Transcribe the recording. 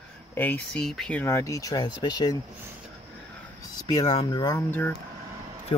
AC, PNRD transmission, speedometer, fuel.